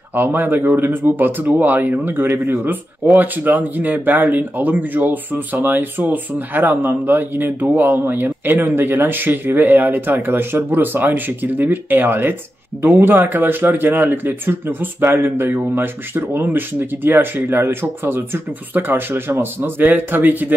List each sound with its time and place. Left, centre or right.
0.1 s speech: right